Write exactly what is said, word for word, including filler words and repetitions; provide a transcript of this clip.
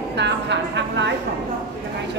ตามผ่านทางไลฟ์ของทนาย